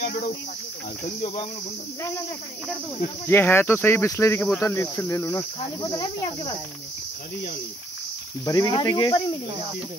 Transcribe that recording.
ये है तो सही बिस्लेरी की बोतल, इससे ले लो ना। भरी भी कितने की है?